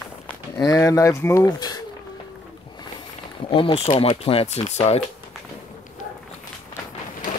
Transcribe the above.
And I've moved almost all my plants inside.